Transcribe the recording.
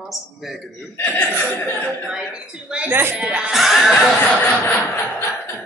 Negative. Might be too late for that.